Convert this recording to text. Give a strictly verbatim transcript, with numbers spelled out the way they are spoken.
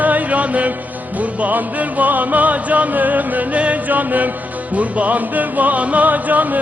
Hayranım, kurbandır bana canım, le canım, kurbandır bana canım.